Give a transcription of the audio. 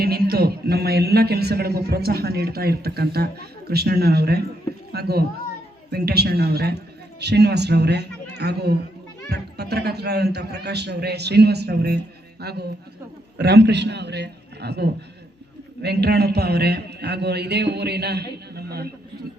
ನಿಂತು ನಮ್ಮ ಎಲ್ಲ ಕೆಲಸಗಳಿಗೂ ಪ್ರೋತ್ಸಾಹ ನೀಡ್ತಾ ಇರ್ತಕ್ಕಂಥ ಕೃಷ್ಣಣ್ಣನವರೇ ಹಾಗೂ ವೆಂಕಟೇಶಣ್ಣ ಅವರೇ, ಶ್ರೀನಿವಾಸ್ರವರೇ ಹಾಗೂ ಪತ್ರಕರ್ತರಾದಂಥ ಪ್ರಕಾಶ್ರವರೇ, ಶ್ರೀನಿವಾಸ್ರವರೇ ಹಾಗೂ ರಾಮಕೃಷ್ಣ ಅವರೇ ಹಾಗೂ ವೆಂಕಟರಮಣಪ್ಪ ಅವರೇ ಹಾಗೂ ಇದೇ ಊರಿನ ನಮ್ಮ.